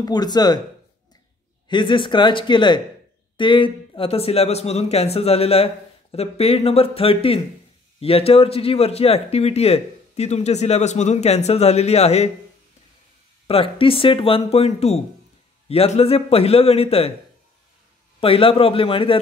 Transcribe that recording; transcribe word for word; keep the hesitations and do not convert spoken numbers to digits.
पुढचं हे जे स्क्रॅच केलं आहे ते आता सिलेबसमधून कॅन्सल झालेलं आहे. आता page number thirteen याच्यावरची जी वरची ॲक्टिव्हिटी आहे ती तुमच्या सिलेबसमधून कॅन्सल झालेली आहे. Practice set one point two यातलं जे पहिलं गणित आहे, पहिला प्रॉब्लेम आणि त्यात.